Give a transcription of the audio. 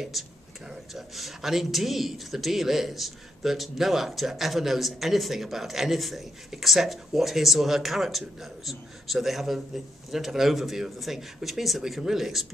The character. And indeed, the deal is that no actor ever knows anything about anything except what his or her character knows. So they don't have an overview of the thing, which means that we can really explore.